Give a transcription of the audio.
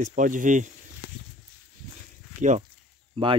Vocês podem ver aqui, ó.